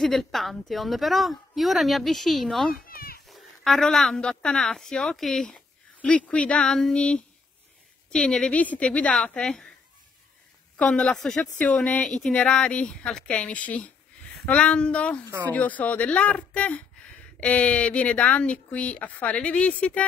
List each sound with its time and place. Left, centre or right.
0.0 s a woman's voice: centre
5.9 s speech: left
10.8 s speech: centre
11.5 s speech: left
12.0 s speech: centre